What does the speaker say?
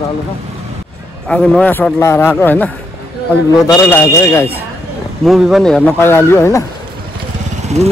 आज नयाँ सर्ट लगाएर आएको होइन, अलिक लोदरै लागेको है गाइस। मुभी पनि हेर्न पाइहाल्यो होइन।